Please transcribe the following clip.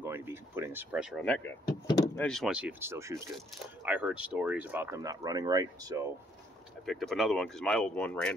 Going to be putting a suppressor on that gun. I just want to see if it still shoots good. I heard stories about them not running right, so I picked up another one because my old one ran.